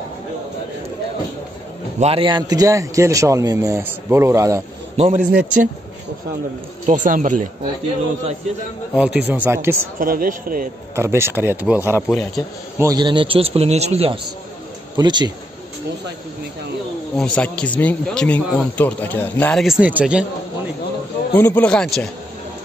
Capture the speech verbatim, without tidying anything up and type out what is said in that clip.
Variantiga kelisha olmaymiz. Bo'laveradi. Nomeringiz nechi? to'qson bir. to'qson birlik. olti yuz o'n sakkiz. olti yuz o'n sakkiz. qirq besh qirq yetti. qirq besh qirq yetti. Bo'ldi, qarab ko'ring aka. Mo'gina necha o'zi, puli nechi pul deyapsiz? Pulichi? o'n sakkiz ming kam. o'n sakkiz ming ikki ming o'n to'rt akalar. Narigisi necha aka? Uni puli qancha?